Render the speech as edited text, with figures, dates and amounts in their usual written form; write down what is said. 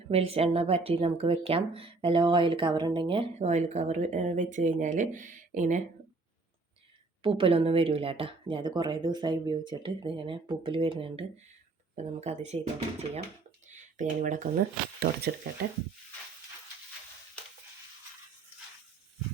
വെളിച്ചെണ്ണ പറ്റി നമുക്ക് വെക്കാം. വല്ല ഓയിൽ കവറുണ്ടെങ്കിൽ ഓയിൽ കവർ വെച്ച് കഴിഞ്ഞാൽ ഇങ്ങനെ പൂപ്പലൊന്നും വരില്ല കേട്ടോ. ഞാനത് കുറേ ദിവസമായി ഉപയോഗിച്ചിട്ട് ഇതിങ്ങനെ പൂപ്പൽ വരുന്നുണ്ട്. അപ്പോൾ നമുക്കത് ചെയ്യാം. അപ്പോൾ ഞാനിവിടെയൊക്കെ ഒന്ന് തുടച്ചെടുക്കട്ടെ.